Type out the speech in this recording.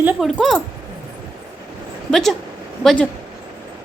పడుకో. బొజ్జు బొజ్జు.